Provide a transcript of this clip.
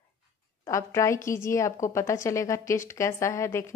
तो आप ट्राई कीजिए, आपको पता चलेगा टेस्ट कैसा है। देखने।